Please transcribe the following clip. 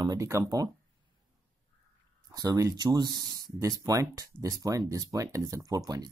Aromatic compound. So we'll choose this point, this point, this point, and this one, 4 points.